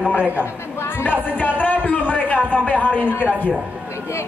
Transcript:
Ke mereka. Sudah sejahtera belum mereka sampai hari ini kira-kira?